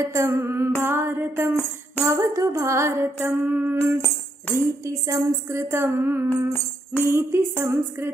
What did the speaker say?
भारतं भवतु भारतं. रीति संस्कृतं नीति संस्कृतं.